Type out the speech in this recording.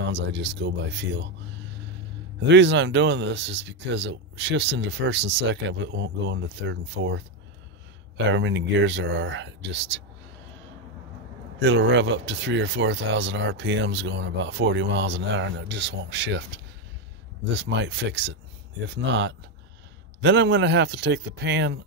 I just go by feel. And the reason I'm doing this is because it shifts into first and second, but it won't go into third and fourth. However many gears there are, it'll rev up to 3,000 or 4,000 RPMs going about 40 miles an hour, and it just won't shift. This might fix it. If not, then I'm going to have to take the pan.